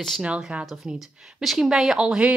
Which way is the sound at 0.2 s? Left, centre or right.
Centre.